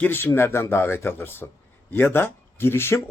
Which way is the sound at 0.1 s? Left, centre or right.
Left.